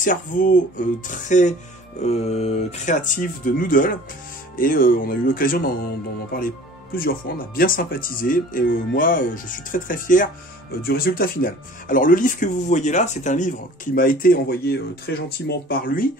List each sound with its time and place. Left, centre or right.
0.0 s speech: left